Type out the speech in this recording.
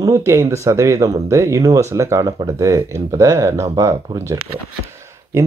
95% வந்து யூனிவர்ஸில் காணப்படுது என்பதை நாம் புரிஞ்சிருக்கிறோம்.